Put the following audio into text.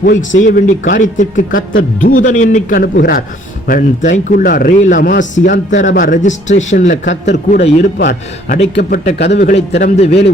போய் செய்ய வேண்டிய காரியத்திற்கு கர்த்தர் தூதனை என்னைக்கு அனுப்புகிறார். தேங்க்யூலா ரேலமா சியாந்தரபா. ரெஜிஸ்ட்ரேஷன்ல கர்த்தர் கூட இருப்பார். அடைக்கப்பட்ட கதவுகளை திறந்து வேலை.